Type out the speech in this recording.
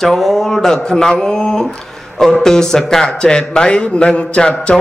ចូលនៅក្នុងឧទ្ទិសកចេតិយ និងចាត់ច